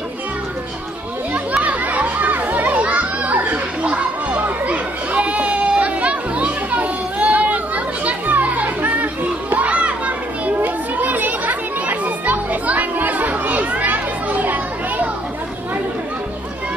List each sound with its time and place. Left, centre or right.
1.6 s children playing: right
2.8 s children playing: right
3.4 s a sound: right
4.6 s children playing: right
10.6 s children playing: right